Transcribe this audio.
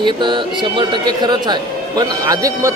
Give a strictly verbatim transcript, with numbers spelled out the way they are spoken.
हे तर शंभर टक्के खरंच आहे, पण अधिक मत.